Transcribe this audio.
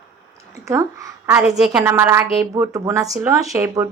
তো আর এই যে এখানে আমার আগে বুট বোনা ছিল, সেই বুট।